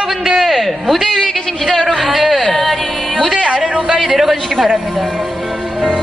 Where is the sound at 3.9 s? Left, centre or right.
Centre.